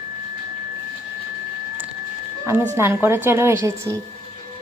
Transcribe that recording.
আমি স্নান করে চলেও এসেছি।